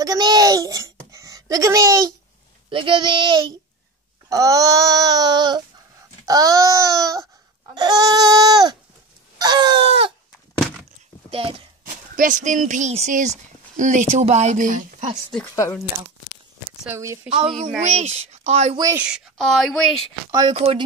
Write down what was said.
Look at me! Look at me! Look at me! Oh! Oh! Oh! Oh! Dead. Rest in pieces, little baby. Okay, pass the phone now. So we officially I wish I recorded.